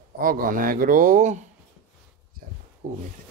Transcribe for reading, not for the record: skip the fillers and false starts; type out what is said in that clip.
Aga Negro. Hú, mit?